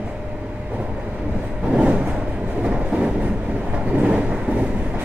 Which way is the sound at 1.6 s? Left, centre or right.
Right.